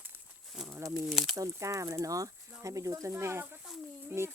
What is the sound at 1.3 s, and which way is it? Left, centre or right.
A child's voice, right.